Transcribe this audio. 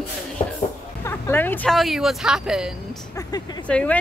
Let me tell you what's happened. So we went